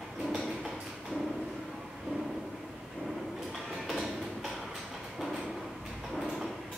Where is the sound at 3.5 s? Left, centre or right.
Centre.